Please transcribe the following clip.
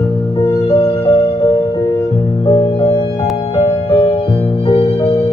(no speech)